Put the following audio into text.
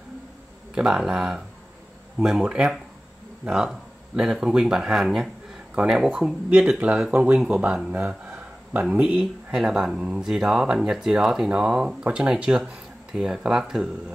Cái bản là 11F. Đó, đây là con wing bản Hàn nhé. Còn em cũng không biết được là cái con wing của bản Mỹ hay là bản gì đó, bản Nhật gì đó thì nó có chức này chưa. Thì các bác thử.